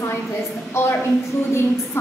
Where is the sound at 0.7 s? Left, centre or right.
Left.